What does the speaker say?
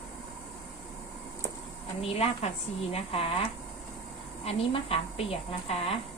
อันนี้รากผักชีนะคะ อันนี้มะขามเปียกนะคะ